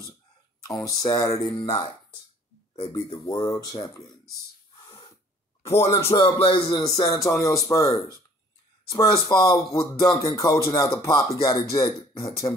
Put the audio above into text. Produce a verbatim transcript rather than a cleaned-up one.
On Saturday night. They beat the world champions. Portland Trail Blazers and the San Antonio Spurs. Spurs fall with Duncan coaching after Poppy got ejected. Tim.